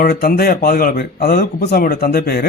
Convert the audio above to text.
அவருடைய தந்தையார் பாதுகாவலர் பேர், அதாவது குப்புசாமியோட தந்தை பெயர்.